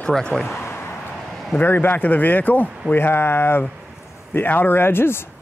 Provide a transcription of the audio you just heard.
correctly. The very back of the vehicle, we have the outer edges.